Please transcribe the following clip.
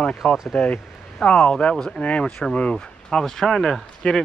I caught today. Oh, that was an amateur move. I was trying to get it.